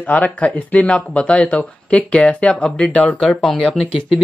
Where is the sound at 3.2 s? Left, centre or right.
Centre.